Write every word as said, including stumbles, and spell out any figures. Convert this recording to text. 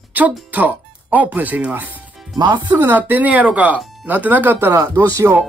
ちょっとオープンしてみます。まっすぐなってんねやろか。なってなかったらどうしよう。